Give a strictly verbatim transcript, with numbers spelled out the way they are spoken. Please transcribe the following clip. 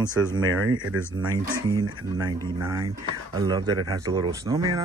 It says Mary. It is nineteen ninety-nine. I love that it has a little snowman.